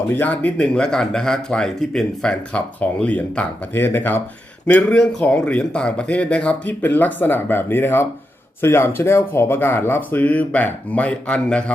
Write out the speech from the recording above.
อนุญาตนิดนึงแล้วกันนะฮะใครที่เป็นแฟนคลับของเหรียญต่างประเทศนะครับ ในเรื่องของเหรียญต่างประเทศนะครับที่เป็นลักษณะแบบนี้นะครับ สยามชาแนลขอประกาศรับซื้อแบบไม่อั้นนะครับ